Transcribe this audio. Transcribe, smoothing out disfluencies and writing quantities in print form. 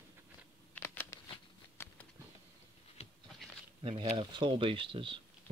Then we have 4 boosters.